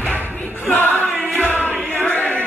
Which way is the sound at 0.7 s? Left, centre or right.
Left.